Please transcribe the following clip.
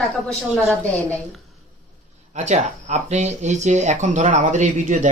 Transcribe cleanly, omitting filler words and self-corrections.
টাকা পয়সা ওনারা দেয় নাই। আচ্ছা, আপনি এই যে এখন ধরেন আমাদের এই ভিডিও।